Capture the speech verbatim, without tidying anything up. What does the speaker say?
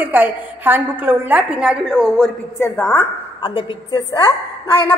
ஹேண்ட்புக்கில் உள்ள பின்னாடி உள்ள ஒவ்வொரு பிக்சர் தான். அந்த பிக்சர்ஸை நான் என்ன